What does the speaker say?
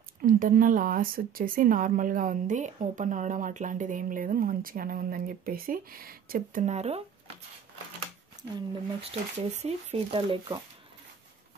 Internal ఆస్ వచ్చేసి నార్మల్గా ఉంది, ఓపెన్ అవడం అట్లాంటిది ఏం లేదు, మంచిగానే ఉందని చెప్పేసి చెప్తున్నారు. అండ్ నెక్స్ట్ వచ్చేసి ఫీటల్ ఎకో.